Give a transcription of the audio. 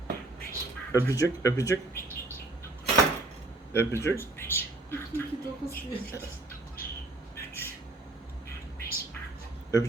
Öpücük, öpücük. Öpücük. 2 9 1.